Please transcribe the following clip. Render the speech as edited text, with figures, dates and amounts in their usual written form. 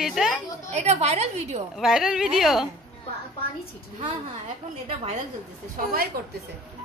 এটা? এটা viral video. Viral video. পানি ছিটিয়ে। হ্যাঁ হ্যাঁ, এখন এটা ভাইরাল চলতেছে, সবাই করতেছে।